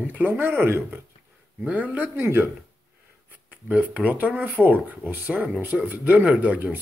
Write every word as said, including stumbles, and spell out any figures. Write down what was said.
Planerar jobbet med ledningen. Med, pratar med folk och sen, och sen den här dagen.